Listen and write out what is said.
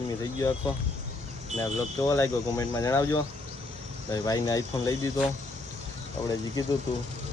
થઈ ગયો આખો. ને આ બ્લોગ કેવો લાગ્યો કોમેન્ટમાં જણાવજો. ભાઈ, ભાઈને આઈફોન લઈ દીધો, આપણે જે કીધું હતું.